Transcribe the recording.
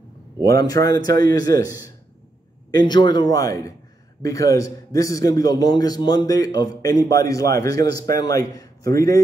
What I'm trying to tell you is this. Enjoy the ride, because this is going to be the longest Monday of anybody's life. It's going to span like 3 days.